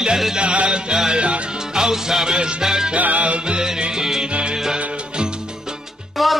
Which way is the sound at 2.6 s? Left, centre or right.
Centre.